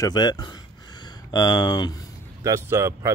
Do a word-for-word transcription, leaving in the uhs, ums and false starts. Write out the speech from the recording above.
Chevette. Um, that's uh, probably.